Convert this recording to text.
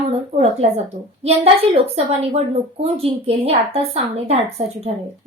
म्हणून ओळखला जातो. यंदाची लोकसभा निवडणूक कोण जिंकेल हे आताच सांगणे धाडसाचे ठरेल.